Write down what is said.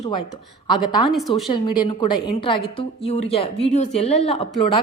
ಶುರುವಾಯಿತು. ಆಗ ತಾನೇ ಸೋಷಿಯಲ್ ಮೀಡಿಯಾನು ಕೂಡ ಎಂಟ್ರಾಗಿತ್ತು. ಇವರಿಗೆ ವಿಡಿಯೋಸ್ ಎಲ್ಲೆಲ್ಲ ಅಪ್ಲೋಡ್.